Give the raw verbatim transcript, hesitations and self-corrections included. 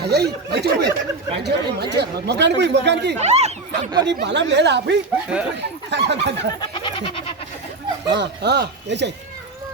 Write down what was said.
అయ్య్, మంచిగా పోయి, మంచిగా పోయి, మంచిగా ముఖానికి పోయి, ముఖానికి. అబ్బా, నీ బలం లేదా? పోయి. వేసాయి.